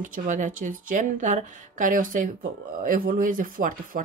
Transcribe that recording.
Ceva de acest gen, dar care o să evolueze foarte, foarte.